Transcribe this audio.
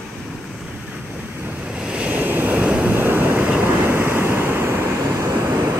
(no speech)